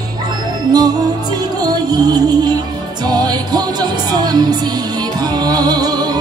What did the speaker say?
我知個意，在曲中心事痛。